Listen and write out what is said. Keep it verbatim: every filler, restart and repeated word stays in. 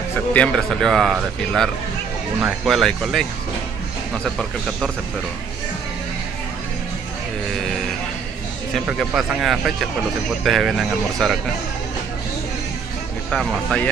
En septiembre salió a desfilar una escuela y colegios. No sé por qué el catorce, pero eh, siempre que pasan esas fechas, pues los cipotes se vienen a almorzar acá. Aquí estamos, está lleno.